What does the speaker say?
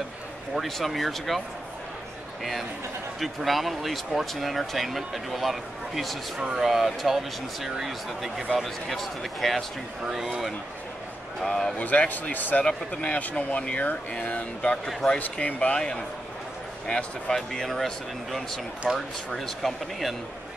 40-some years ago, and do predominantly sports and entertainment. I do a lot of pieces for television series that they give out as gifts to the cast and crew, and was actually set up at the National one year, and Dr. Price came by and asked if I'd be interested in doing some cards for his company, and